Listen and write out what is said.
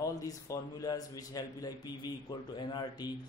All these formulas which help you, like PV equal to nRT.